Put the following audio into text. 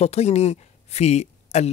نقطتين في.